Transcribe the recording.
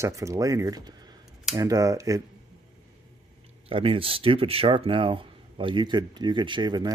Except for the lanyard. And I mean, it's stupid sharp now. Like you could shave in that.